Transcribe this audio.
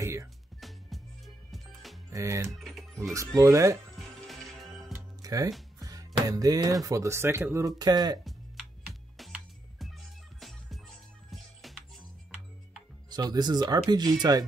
Here. And we'll explore that. Okay. And then for the second little cat. So this is an RPG type